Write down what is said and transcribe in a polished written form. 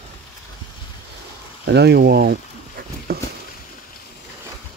I know you won't.